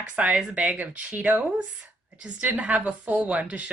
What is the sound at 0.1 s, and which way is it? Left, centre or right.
A woman's voice, right.